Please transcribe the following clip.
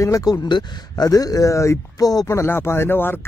കാര്യങ്ങളൊക്കെ ഉണ്ട്. അത് ഇപ്പോൾ ഓപ്പൺ അല്ല. അപ്പോൾ അതിന്റെ വർക്ക്.